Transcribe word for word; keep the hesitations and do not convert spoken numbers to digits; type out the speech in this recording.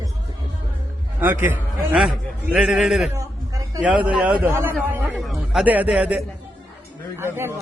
Okay, ready ready ready. ಯಾವುದು ಯಾವುದು? ಅದೇ ಅದೇ ಅದೇ.